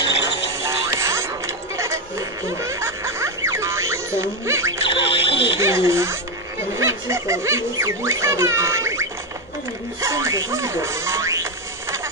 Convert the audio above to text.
昨昏彼个面同样是个伊是你看入去，彼个你想就讲无。